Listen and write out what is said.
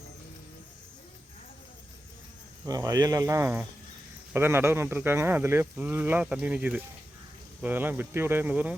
வயலெல்லாம் இப்போ தான் நடவு நட்டுருக்காங்க. அதுலேயே ஃபுல்லாக தண்ணி நிற்கிது. இப்போ இதெல்லாம் வெட்டி விட இந்த ஊரும்.